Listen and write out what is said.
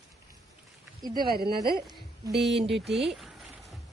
ഇത് വരുന്നത് D into T.